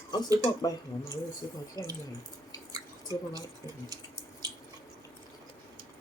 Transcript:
เอาซื้อพวกใบหอมมาเลยซื้อมาแค่ไหน ซื้อมาไว้